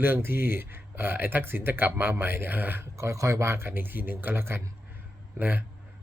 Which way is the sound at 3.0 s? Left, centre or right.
Right.